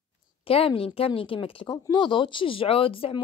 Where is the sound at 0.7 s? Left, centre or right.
Left.